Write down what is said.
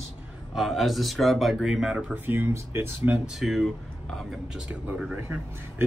As described by Greymatter Perfumes, it's meant to, I'm gonna just get loaded right here.